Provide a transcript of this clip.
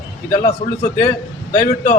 ಇದೆಲ್ಲ ಸುಳ್ಳು ಸುದ್ದಿ. ದಯವಿಟ್ಟು.